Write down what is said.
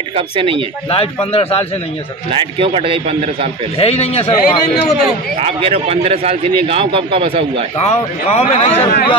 कब से नहीं है? लाइट 15 साल से नहीं है सर। लाइट क्यों कट गई 15 साल पहले? है ही नहीं है सर। आप कह रहे हो 15 साल से नहीं है, गांव कब का बसा हुआ है? गांव में नहीं सर, पूरा।